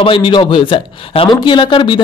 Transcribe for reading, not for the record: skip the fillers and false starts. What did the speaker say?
সবাই নীরব হয়ে যায়। এমনকি এলাকার বিধায়ক।